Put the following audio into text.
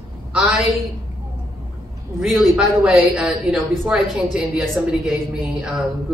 I really, by the way, you know, before I came to India, somebody gave me